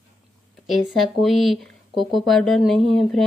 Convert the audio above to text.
ऐसा कोई cocoa powder नहीं है फ्रेंड।